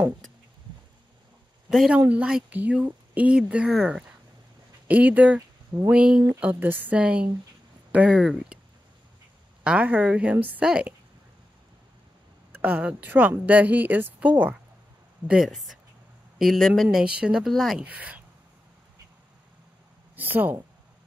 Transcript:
They don't like you either. Either wing of the same bird. I heard him say, Trump, that he is for this elimination of life. So,